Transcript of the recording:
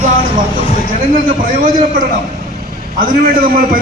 ഇതാണ് വഖഫ്. ജനങ്ങൾക്ക് പ്രയോജനപ്പെടണം. അതിനുവേണ്ടി നമ്മൾ.